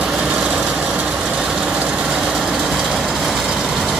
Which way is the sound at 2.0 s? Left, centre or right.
Centre.